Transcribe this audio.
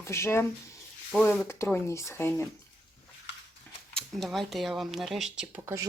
Вже по електронній схемі. Давайте я вам нарешті покажу.